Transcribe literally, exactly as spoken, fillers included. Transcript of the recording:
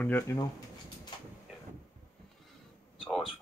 Yet, you know? Yeah. It's always